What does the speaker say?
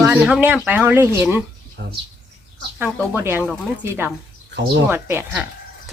ตอนเฮาแนมไปเฮาเลยเห็น ครับ ทางโตบ่แดงดอกมันสีดำ เขา งวด85